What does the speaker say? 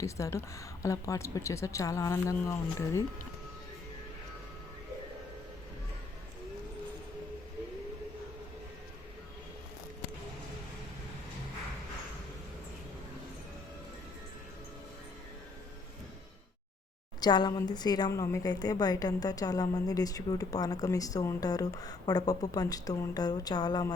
ఇస్తారు. అలా పార్టిసిపేట్ చేస్తారు. చాలా ఆనందంగా ఉంటుంది. చాలామంది శ్రీరామనవమికి అయితే బయటంతా చాలామంది డిస్ట్రిబ్యూట్ పానకం ఇస్తూ ఉంటారు, వడపప్పు పంచుతూ ఉంటారు చాలా.